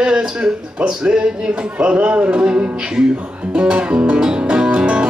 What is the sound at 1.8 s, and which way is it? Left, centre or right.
Music, right.